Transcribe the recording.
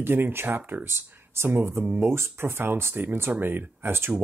Beginning chapters, some of the most profound statements are made as to